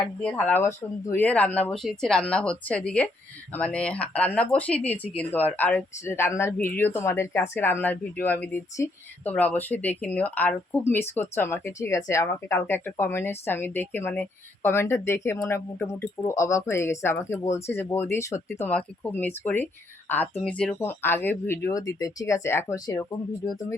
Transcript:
দিয়ে থালা বাসন ধুয়ে রান্না বসিয়েছি, রান্না হচ্ছে এদিকে, মানে রান্না বসিয়ে দিয়েছি কিন্তু। আর আর রান্নার ভিডিও তোমাদেরকে আজকে রান্নার ভিডিও আমি দিচ্ছি, তোমরা অবশ্যই দেখে নিও। আর খুব মিস করছো আমাকে, ঠিক আছে? আমাকে কালকে একটা কমেন্ট এসেছে, আমি দেখে মানে কমেন্টটা দেখে মনে হয় মোটামুটি পুরো অবাক হয়ে গেছে। আমাকে বলছে যে বৌদি সত্যি তোমাকে খুব মিস করি, আর তুমি যেরকম আগে ভিডিও দিতে, ঠিক আছে, এখন সেরকম ভিডিও তুমি।